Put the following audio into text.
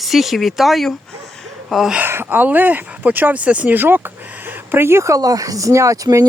Всіх і вітаю. Але почався сніжок. Приїхала знять мені.